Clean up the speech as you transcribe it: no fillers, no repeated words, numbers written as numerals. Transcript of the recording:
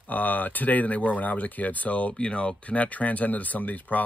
today than they were when I was a kid. So, you know, can that transcend into some of these problems?